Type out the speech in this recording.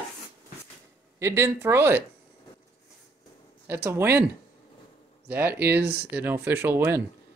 It didn't throw it. That's a win. That is an official win.